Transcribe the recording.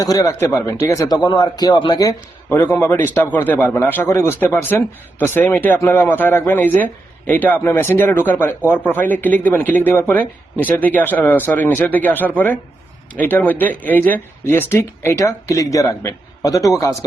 করে রাখতে পারবেন, ঠিক আছে? তখন আর কেউ আপনাকে ওইরকম ভাবে ডিস্টার্ব করতে পারবেন। আশা করি বুঝতে পারছেন। তো সেম এটাই আপনারা মাথায় রাখবেন। এই যে এইটা আপনার মেসেঞ্জারে ঢোকার পরে ওর প্রোফাইলে ক্লিক দেবেন, ক্লিক দেওয়ার পরে নিচের দিকে আসার পরে এইটার মধ্যে এই যে রেস্ট্রিক্ট এইটা ক্লিক দিয়ে রাখবেন, অতটুকু কাজ।